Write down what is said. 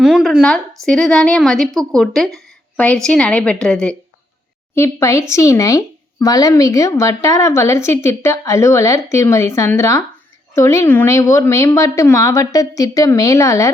3 நாள் சிறுதானிய மதிப்பு கூட்டு பயிற்சி நடைபெற்றது. இப்பயிற்சியினை வளமிகு வட்டார வளர்ச்சி திட்ட அலுவலர் திருமதி சந்திரா, தொழில் முனைவோர் மேம்பாட்டு மாவட்ட திட்ட மேலாளர்.